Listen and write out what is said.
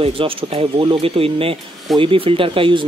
Exhaust होता है वो लोगे तो इनमें कोई भी फिल्टर का यूज़।